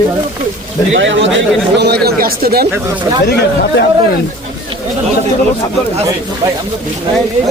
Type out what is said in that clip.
ভাই, আমাদের ওলামায়ে কেরামকে আসতে দেন। হাতে হাত ধরেন।